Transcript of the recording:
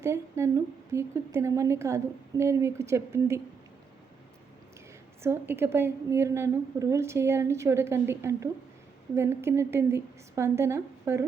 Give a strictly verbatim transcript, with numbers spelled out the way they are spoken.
అయితే నన్ను పీక్కు తినమని కాదు నేను మీకు చెప్పింది. సో ఇకపై మీరు నన్ను రూల్ చేయాలని చూడకండి అంటూ వెనక్కి నెట్టింది స్పందన వరుణ్.